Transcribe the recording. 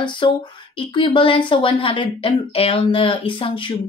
So, equivalent sa 100 ml na isang tube.